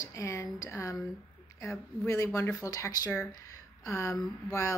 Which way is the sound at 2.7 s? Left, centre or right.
Left.